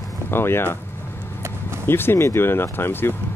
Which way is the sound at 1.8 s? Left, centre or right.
Left.